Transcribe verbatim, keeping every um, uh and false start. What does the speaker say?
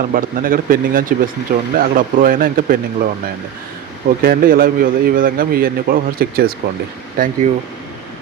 కనబడుతుందండి. ఇక్కడ పెండింగ్ అని చూపిస్తుంది చూడండి. అక్కడ అప్రూవ్ అయినా ఇంకా పెండింగ్లో ఉన్నాయండి. ఓకే అండి, ఇలా మీ ఈ విధంగా మీ అన్నీ కూడా ఒకసారి చెక్ చేసుకోండి. Thank you.